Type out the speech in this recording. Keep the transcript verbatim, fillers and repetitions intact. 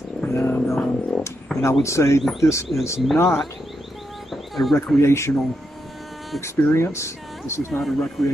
And, um, and I would say that this is not a recreational experience. This is not a recreational.